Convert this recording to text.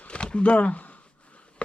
Да.